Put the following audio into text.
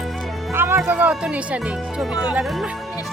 আমার বাবা অত নেশা নেই ছবি তোলার না।